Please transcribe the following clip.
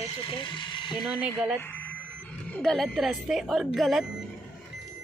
चुके इन्होंने गलत गलत रास्ते और गलत।